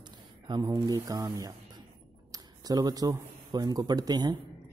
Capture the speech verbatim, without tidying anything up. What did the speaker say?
हम होंगे कामयाब। चलो बच्चों, पोएम को पढ़ते हैं।